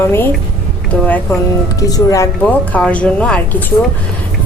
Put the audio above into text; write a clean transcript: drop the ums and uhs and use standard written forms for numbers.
আমি। তো এখন কিছু রাখবো খাওয়ার জন্য, আর কিছু।